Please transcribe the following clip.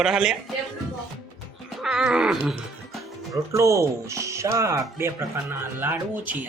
હાલે રોટલો, શાક, બે પ્રકારના લાડવો છે.